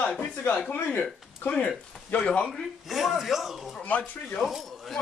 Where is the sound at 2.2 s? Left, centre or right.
Left.